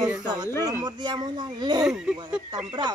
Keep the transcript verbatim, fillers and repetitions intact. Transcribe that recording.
Nosotros nos mordíamos la lengua, tan bravo.